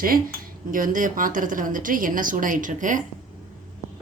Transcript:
இங்கே வந்து பாத்திரத்தில் வந்துட்டு எண்ணெய் சூடாயிட்டிருக்கு.